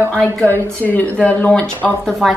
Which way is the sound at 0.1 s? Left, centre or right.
Centre.